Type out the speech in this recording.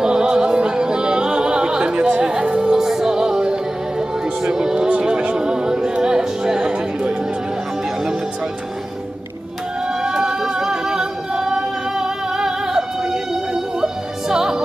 Wo ich denn jetzt hier? Muss ja mal kurz die Rechnung machen. Hatte die da eben. Haben die anderen bezahlt?